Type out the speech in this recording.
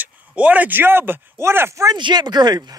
What a job! What a friendship group!